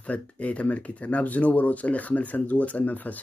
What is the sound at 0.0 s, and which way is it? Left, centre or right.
Speech, left.